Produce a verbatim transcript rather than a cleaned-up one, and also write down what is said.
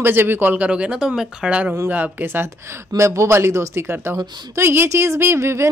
बजे भी कॉल करोगे ना तो मैं खड़ा रहूँगा आपके साथ, मैं वो वाली दोस्ती करता हूँ। तो ये चीज़ भी विवियन।